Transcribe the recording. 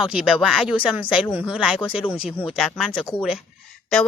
ที่แบบว่าอายุส่ำสายรุ้งหือหลายกว่าสายรุ้งสิฮู้จักมันสคูเด้ แต่